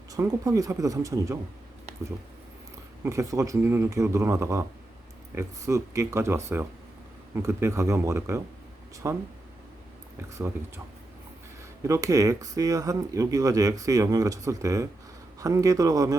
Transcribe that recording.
1000 곱하기 3에서 3000이죠. 그죠? 그럼 개수가 중중중중 계속 늘어나다가 X개까지 왔어요. 그럼 그때 가격은 뭐가 될까요? 1000 X가 되겠죠. 이렇게 X의 한, 여기가 이제 X의 영역이라 쳤을 때 한 개 들어가면